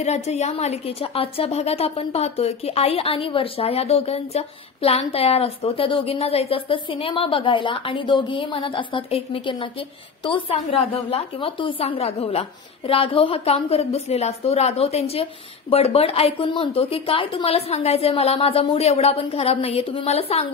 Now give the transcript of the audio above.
राज्य या मालिकेच्या आजच्या भागात आपण पाहतोय की आई आणि वर्षा या दोघांचा प्लॅन तयार असतो. त्या दोघींना जायचं असतं सिनेमा बघायला आणि दोघीही म्हणत असतात एकमेकींना की तू सांग राघवला किंवा तू सांग राघवला. राघव हा काम करत बसलेला असतो. राघव त्यांची बडबड ऐकून म्हणतो की काय तुम्हाला सांगायचंय मला, माझा मूड एवढा पण खराब नाहीये, तुम्ही मला सांगू.